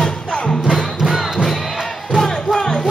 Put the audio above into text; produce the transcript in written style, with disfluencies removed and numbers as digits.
快快！